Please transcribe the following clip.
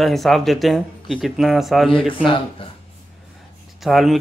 हिसाब देते हैं कि कितना साल में, कितना साल का। साल में।